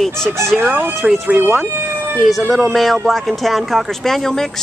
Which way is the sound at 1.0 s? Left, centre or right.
Right.